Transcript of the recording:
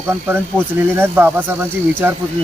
लोकांपर्यंत पोहोचलेले नाहीत, बाबासाहेबांचे विचार पोचले.